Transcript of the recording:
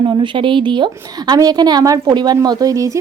অনুসারেই দিও। আমি এখানে আমার পরিমাণ মতোই দিয়েছি।